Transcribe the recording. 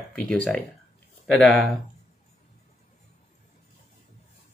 video saya. Dadah.